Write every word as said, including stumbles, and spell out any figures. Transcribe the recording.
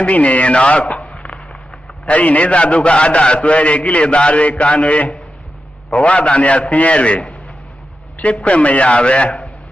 သိနေရင်တော့ အဲ့ဒီနေသဒုက္ခအတ္တအစွဲတွေ ကိလေသာတွေ ကံတွေ ဘဝတန်ရာဆင်းရဲတွေ ဖြစ်ခွင့်မရပဲ။